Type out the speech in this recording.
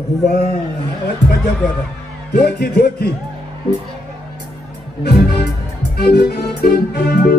Kuva bajja kwata. Toki toki.